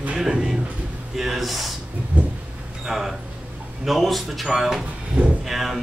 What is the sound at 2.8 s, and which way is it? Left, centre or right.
Speech, centre.